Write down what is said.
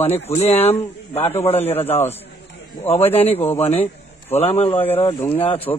भने खुलेआम बाटोबाट लिएर जाओस्, अवैधानिक हो भने खोलामा लगेर ढुङ्गा छोप।